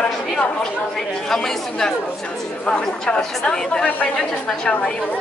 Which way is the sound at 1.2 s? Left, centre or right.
Centre.